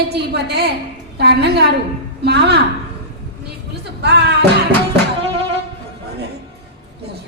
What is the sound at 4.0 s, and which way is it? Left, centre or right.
Speech, right.